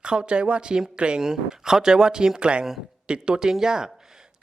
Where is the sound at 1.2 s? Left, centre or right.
Right.